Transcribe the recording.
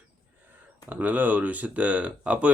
அதனால் ஒரு விஷயத்த அப்போ.